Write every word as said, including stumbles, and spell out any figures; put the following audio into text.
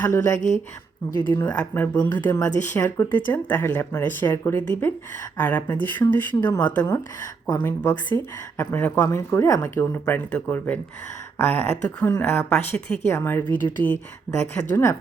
ভালো লাগে, যদি আপনার বন্ধুদের মাঝে শেয়ার করতে চান তাহলে আপনারা শেয়ার করে দিবেন। আর আপনাদের সুন্দর সুন্দর মতামত কমেন্ট বক্সে আপনারা কমেন্ট করে আমাকে অনুপ্রাণিত করবেন। এতক্ষণ পাশে থেকে আমার ভিডিওটি দেখার জন্য।